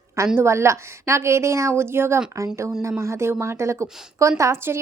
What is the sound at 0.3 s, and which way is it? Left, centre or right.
A woman's voice, right.